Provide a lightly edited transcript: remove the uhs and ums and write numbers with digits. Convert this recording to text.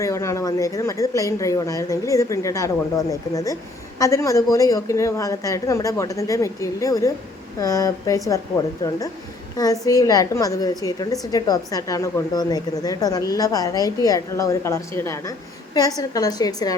റയോണാണ് വന്നേക്കുന്നത്. മറ്റേത് plain rayon ആയിരുന്നെങ്കിൽ ഇത് പ്രിന്റഡ് ആണ് കൊണ്ടുവന്നേക്കുന്നത്. അതിനും അതുപോലെ യോക്കിന്റെ ഭാഗത്തായിട്ട് നമ്മുടെ ബോട്ടത്തിന്റെ മെറ്റീരിയലിൽ ഒരു പേച്ച് വർക്ക് കൊടുത്തിട്ടുണ്ട്. സ്ലീവിലായിട്ടും അത് ചെയ്തിട്ടുണ്ട്. സ്ലിറ്റഡ് ടോപ്സ് ആയിട്ടാണ് കൊണ്ടുവന്നേക്കുന്നത് കേട്ടോ. നല്ല വെറൈറ്റി ആയിട്ടുള്ള ഒരു കളർ ഷെയ്ഡാണ്. Pastel colour ഷെയ്ഡ്സിലാണ്.